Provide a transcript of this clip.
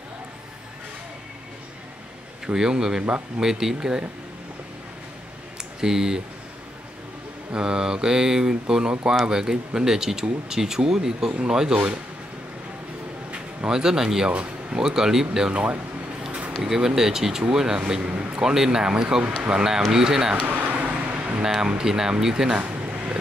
Chủ yếu người miền Bắc mê tín cái đấy. Thì cái tôi nói qua về cái vấn đề trì chú. Trì chú thì tôi cũng nói rồi đấy, nói rất là nhiều, mỗi clip đều nói. Thì cái vấn đề trì chú ấy là mình có nên làm hay không và làm như thế nào, làm thì làm như thế nào.